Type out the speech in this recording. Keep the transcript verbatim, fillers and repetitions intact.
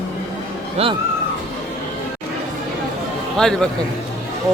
Ha. Hadi bakalım.